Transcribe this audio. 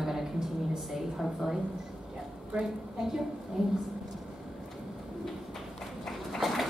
Going to continue to see, hopefully. Yeah, great. Thank you. Thanks.